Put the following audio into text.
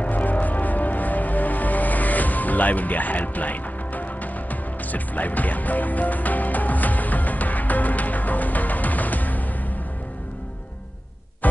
Live India helpline, सिर्फ live India पर।